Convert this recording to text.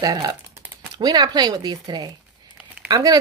That up. We're not playing with these today. I'm going to